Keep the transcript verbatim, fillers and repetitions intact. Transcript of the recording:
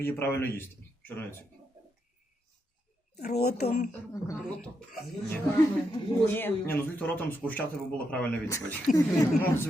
Її правильно їсти? Чорницю. Ротом. Ні. Ні. Ні, ну звідти ротом скущати би була правильна відповідь. Ну, це